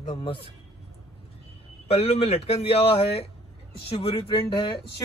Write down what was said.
एकदम मस्त। पल्लू में लटकन दिया हुआ है, शिबुरी प्रिंट है।